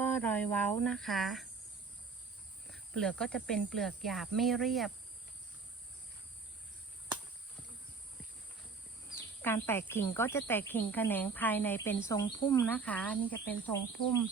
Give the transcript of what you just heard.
รอยเว้านะคะ เปลือกก็จะเป็นเปลือกหยาบไม่เรียบ การแตกกิ่งก็จะแตกกิ่งแขนงภายในเป็นทรงพุ่มนะคะ นี่จะเป็นทรงพุ่ม